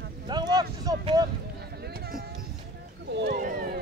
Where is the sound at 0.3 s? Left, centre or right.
Centre.